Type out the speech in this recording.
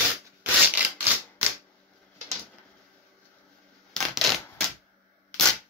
(no speech)